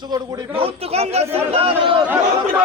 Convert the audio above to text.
Youth Congress Zindabad.